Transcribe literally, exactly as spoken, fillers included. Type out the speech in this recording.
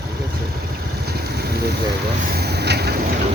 ঠিক আছে, সুন্দর জায়গা।